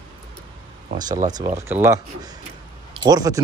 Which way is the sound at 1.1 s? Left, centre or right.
Right.